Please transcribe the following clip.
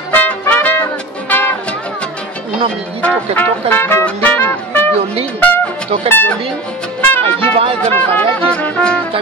Un amiguito que toca el violín, allí va, es de los mariachis.